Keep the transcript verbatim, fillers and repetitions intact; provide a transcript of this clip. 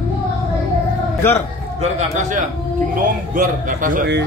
Ger. Ger ke atas ya. Kingdom ger ke atas ya.